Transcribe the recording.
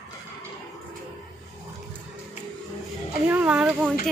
अभी हम वहाँ पे पहुँचे।